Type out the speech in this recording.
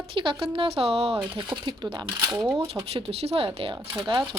파티가 끝나서 데코픽도 남고 접시도 씻어야 돼요. 제가